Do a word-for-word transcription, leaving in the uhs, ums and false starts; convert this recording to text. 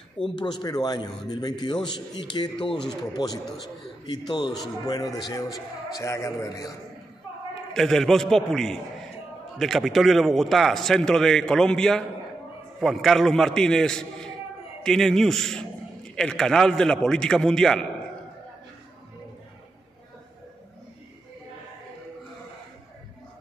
Un próspero año dos mil veintidós y que todos sus propósitos y todos sus buenos deseos se hagan realidad. Desde el Voz Populi del Capitolio de Bogotá, centro de Colombia, Juan Carlos Martínez, T N News, el canal de la política mundial.